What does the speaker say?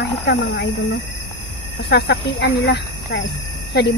Mahika mga idol, no. Pasasapian nila sa.